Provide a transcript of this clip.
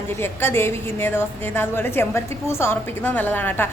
ഒക്കെ ദേവിക്ക് ഇന്നേ ദിവസം ചെയ്യുന്നത്. അതുപോലെ ചെമ്പരത്തിപ്പൂ സമർപ്പിക്കുന്നത് നല്ലതാണ് കേട്ടോ.